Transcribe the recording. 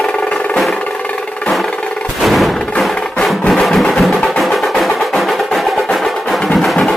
(no speech)